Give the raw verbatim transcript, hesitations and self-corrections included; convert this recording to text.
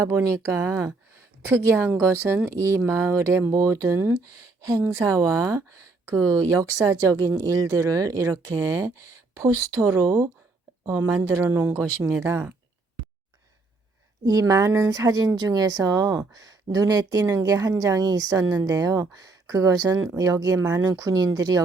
보니까 특이한 것은 이 마을의 모든 행사와 그 역사적인 일들을 이렇게 포스터로 어, 만들어 놓은 것입니다. 이 많은 사진 중에서 눈에 띄는 게 한 장이 있었는데요. 그것은 여기에 많은 군인들이.